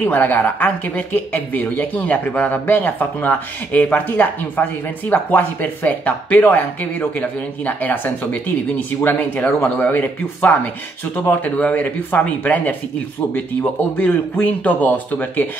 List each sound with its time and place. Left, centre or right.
0.0 s speech: left